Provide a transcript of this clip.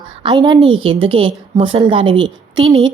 అయినా నీకెందుకే ముసల్దానివి, తిని.